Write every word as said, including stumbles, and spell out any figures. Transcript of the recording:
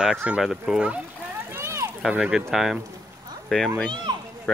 Relaxing by the pool, having a good time, family.